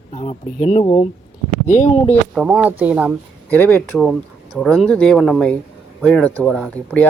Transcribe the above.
நாம் அப்படி எண்ணுவோம். தேவனுடைய பிரமாணத்தை நாம் நிறைவேற்றுவோம். தொடர்ந்து தேவன் நம்மை வழிநடத்துவாராக. இப்படியா.